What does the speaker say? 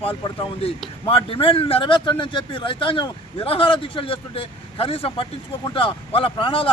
పాల్పడుతూ ఉంది. మా డిమాండ్లు నెరవేర్చండి అని చెప్పి రైతాంగం నిరాహార దీక్షలు చేస్తుంటే కనీసం పట్టించుకోకుండా వాళ్ళ ప్రాణాల.